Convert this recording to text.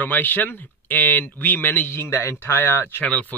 Automation, and we managing the entire channel for